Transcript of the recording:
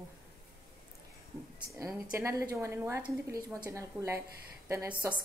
ଚ୍ୟାନେଲରେ ଯେଉଁମାନେ ନୂଆ ଅଛନ୍ତି, ପ୍ଲିଜ୍ ମୋ ଚ୍ୟାନେଲକୁ ଲାଇକ୍।